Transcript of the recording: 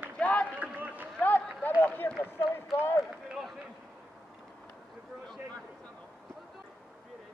Jack! Jack! That all came for silly foul.